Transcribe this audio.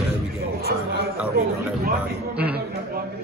Every game, trying to out-rebound everybody.